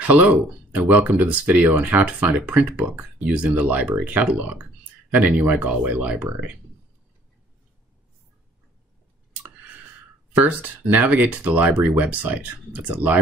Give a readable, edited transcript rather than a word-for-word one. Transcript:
Hello, and welcome to this video on how to find a print book using the library catalog at NUI Galway Library. First, navigate to the library website. That's at